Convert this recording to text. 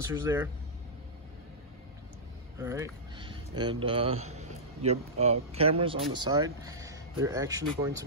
Sensors there. All right, and your cameras on the side, they're actually going to